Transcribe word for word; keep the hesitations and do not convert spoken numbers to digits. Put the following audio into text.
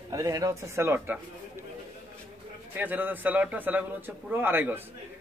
আর এটা হচ্ছে সালোয়ারটা, ঠিক আছে? এটা হচ্ছে সালোয়ারটা, সালোয়ারগুলো হচ্ছে পুরো আড়াই গজ।